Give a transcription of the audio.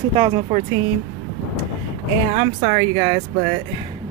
2014. And I'm sorry, you guys, but